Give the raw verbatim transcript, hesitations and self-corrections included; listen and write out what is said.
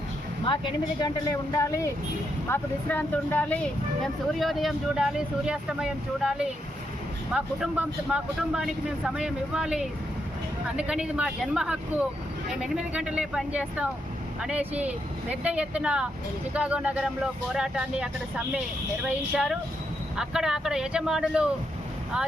మాకు ఎనిమిది గంటలే ఉండాలి, మాకు విశ్రాంతి ఉండాలి, మేము సూర్యోదయం చూడాలి, సూర్యాస్తమయం చూడాలి, మా కుటుంబం మా కుటుంబానికి మేము సమయం ఇవ్వాలి, అందుకని ఇది మా జన్మ హక్కు, మేము ఎనిమిది గంటలే పనిచేస్తాం అనేసి పెద్ద ఎత్తున చికాగో నగరంలో పోరాటాన్ని అక్కడ సమ్మె నిర్వహించారు. అక్కడ అక్కడ యజమానులు.